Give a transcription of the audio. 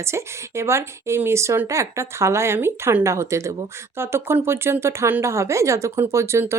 এবার এই মিশ্রণটা একটা থালায় আমি ঠান্ডা হতে দেবো। ততক্ষণ পর্যন্ত ঠান্ডা হবে যতক্ষণ পর্যন্ত।